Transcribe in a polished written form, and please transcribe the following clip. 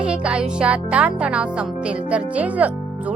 वैवाहिक आयुष्यात ताणतणाव संपतील, तर जे.